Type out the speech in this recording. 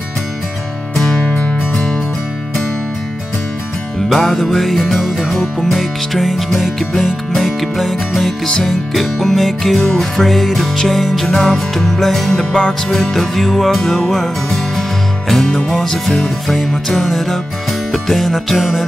And by the way, you know the hope will make you strange, make you blink, make you blink, make you sink. It will make you afraid of change and often blame the box with the view of the world and the ones that fill the frame. I turn it up, but then I turn it